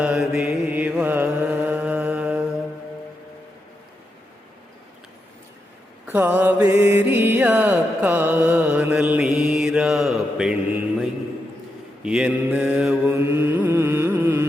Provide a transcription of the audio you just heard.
தேவா. காவேரியா கானல் நீரா பெண்மை என்ன உன்.